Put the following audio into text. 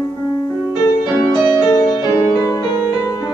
(no speech)